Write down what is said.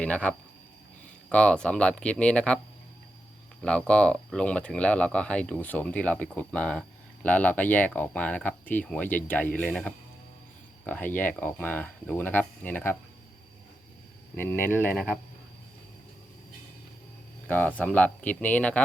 นะครับ ก็สำหรับคลิปนี้นะครับ เราก็ลงมาถึงแล้วเราก็ให้ดูโสมที่เราไปขุดมา แล้วเราก็แยกออกมานะครับ ที่หัวใหญ่ ๆ เลยนะครับ ก็ให้แยกออกมาดูนะครับนี่นะครับ เน้นๆเลยนะครับ ก็สำหรับคลิปนี้นะครับ